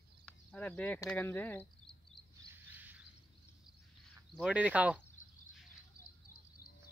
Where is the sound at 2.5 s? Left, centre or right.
Centre.